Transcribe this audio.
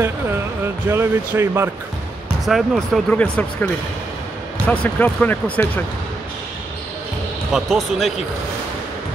Đelevića i Marka. Zajedno ste od druge srpske lige. Sasvim kratko neko sećanje. Pa to su nekih